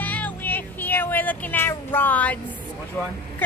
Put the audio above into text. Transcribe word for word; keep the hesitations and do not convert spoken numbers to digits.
We're here, we're looking at rods. Which one?